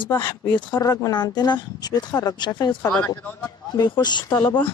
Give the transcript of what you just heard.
أصبح بيتخرج من عندنا، مش بيتخرج، مش عارفين يتخرجوا، بيخش طلبة.